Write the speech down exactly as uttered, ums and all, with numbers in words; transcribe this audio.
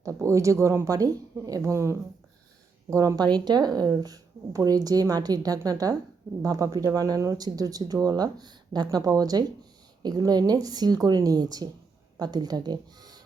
তারপর ওই যে গরম পানি এবং গরম পানিটা উপরে যে মাটির ঢাকনাটা, ভাপা পিঠা বানানোর ছিদ্র ছিদ্রওয়ালা ঢাকনা পাওয়া যায়, এগুলো এনে সিল করে নিয়েছি পাতিলটাকে।